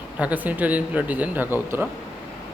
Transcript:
Dhaka sanitary and pillar design, Dhaka Uttara.